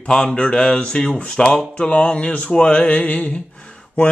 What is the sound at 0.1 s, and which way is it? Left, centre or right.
Speech, centre.